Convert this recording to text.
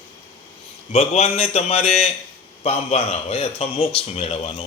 ભગવાનને તમારે પામવાના હોય અથવા મોક્ષ મેળવવાનો.